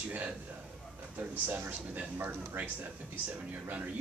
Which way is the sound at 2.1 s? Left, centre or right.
Right.